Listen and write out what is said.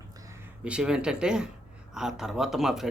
విషయం ఏంటంటే, ఆ తర్వాత మా ఫ్రెండ్.